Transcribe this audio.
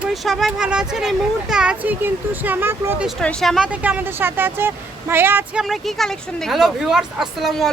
সবাই ভালো আছেন। এই মুহূর্তে আছি কিন্তু শ্যামা ক্লথ স্টোর। শ্যামা থেকে আমাদের সাথে আছে ভাইয়া। আজকে আমরা কি কালেকশন দেখব? হ্যালো ভিউয়ার্স, আসসালামু।